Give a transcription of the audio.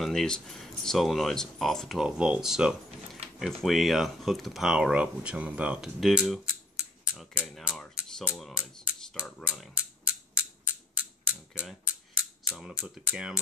These solenoids off of 12 volts. So if we hook the power up, which I'm about to do, okay, now our solenoids start running. Okay, so I'm going to put the camera